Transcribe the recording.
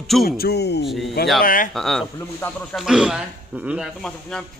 7. Siap. Bang Soleh, sebelum kita teruskan, Mas Soleh, kita itu masih punya.